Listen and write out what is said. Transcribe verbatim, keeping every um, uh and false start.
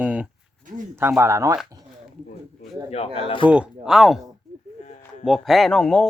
ทางบาหลาน้อย หยอกกันแล้ว ทูเอ้า บ่แพ้น้องโม.